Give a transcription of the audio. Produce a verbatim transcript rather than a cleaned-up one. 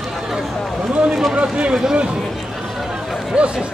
Шановні побратими, друзі,